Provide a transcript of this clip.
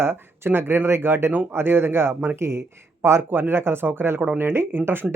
చిన్న greenery garden, అదేవిధంగా మనకి పార్కు, అన్ని రకాల సౌకర్యాలు కూడా ఉన్నాయండి. ఇంట్రెస్ట్ ఉంటే.